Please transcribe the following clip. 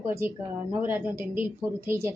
જીક નવરા તો દિલ ફોરું થઈ જાય.